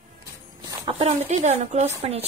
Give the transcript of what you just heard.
அப்புறம் வந்துட்டு இதை ஒன்று க்ளோஸ் பண்ணி.